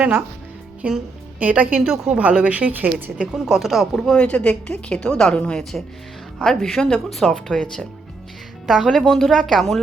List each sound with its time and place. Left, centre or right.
0.8 s a woman's voice: right
1.7 s a woman's voice: centre
2.1 s a woman's voice: right
3.3 s a woman's voice: centre
4.1 s a woman's voice: centre
8.6 s a woman's voice: centre